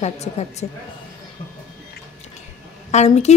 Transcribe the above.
খাচ্ছে খাচ্ছে। আর আমি কি